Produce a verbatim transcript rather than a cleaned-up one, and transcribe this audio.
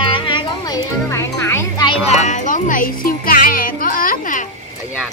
Hai gói mì nha các bạn, nãy đây là gói mì siêu cay nè, có ớt nè. Đây nha.